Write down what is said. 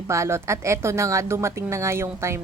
Balot. At eto na nga, dumating na nga yung time.